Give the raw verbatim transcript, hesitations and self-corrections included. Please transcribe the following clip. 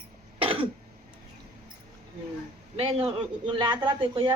Me nglatra te ko ya.